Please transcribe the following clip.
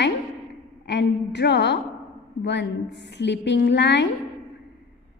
And draw one sleeping line.